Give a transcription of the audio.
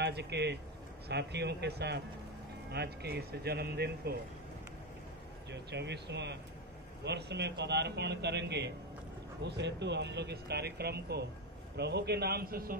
आज के साथियों के साथ आज के इस जन्मदिन को जो 24वां वर्ष में पदार्पण करेंगे, उस हेतु हम लोग इस कार्यक्रम को प्रभु के नाम से शुरू।